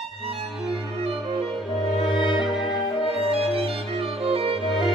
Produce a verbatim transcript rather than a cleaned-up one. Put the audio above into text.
(no speech)